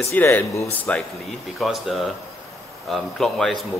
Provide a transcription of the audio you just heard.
See that it moves slightly because the clockwise